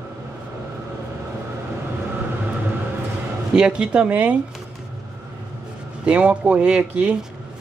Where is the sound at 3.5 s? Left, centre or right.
Centre.